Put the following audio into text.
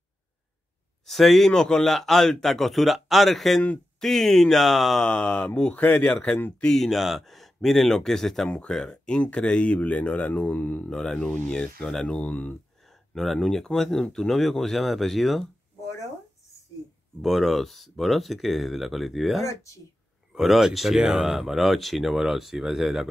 Seguimos con la alta costura argentina. Mujer y argentina. Miren lo que es esta mujer. Increíble, Nora Núñez, Nora Núñez. ¿Cómo es tu novio? ¿Cómo se llama de apellido? Borossi. Borossi. ¿Borossi qué es? ¿De la colectividad? Borochi. Borochi, no, Borochi, no Borossi. Parece de la